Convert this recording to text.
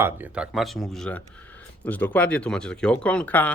Tak, Marcin mówi, że dokładnie, tu macie takie okonka.